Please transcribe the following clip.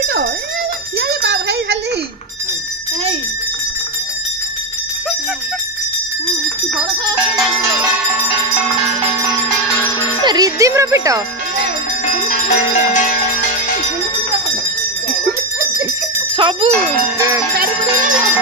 ତ ଠିଆ ଭାଇ ଖାଲି ହେଇ। ରିଦିମର ପିଟ ସବୁ।